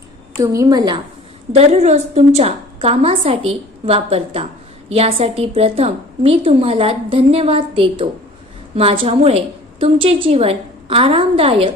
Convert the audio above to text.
तुम्ही मला दररोज तुमच्या कामासाठी वापरता, यासाठी प्रथम मी तुम्हाला धन्यवाद देतो. माझ्यामुळे तुमचे जीवन आरामदायक.